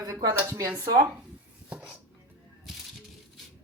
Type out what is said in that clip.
Wykładać mięso.